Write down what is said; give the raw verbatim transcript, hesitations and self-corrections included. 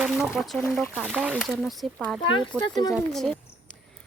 জন্য প্রচণ্ড কাদা, এই জন্য সে পা ধুয়ে পড়তে যাচ্ছে।